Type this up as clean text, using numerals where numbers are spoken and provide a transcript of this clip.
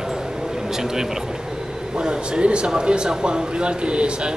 Pero me siento bien para jugar. Bueno, se viene San Martín de San Juan, un rival que sabemos.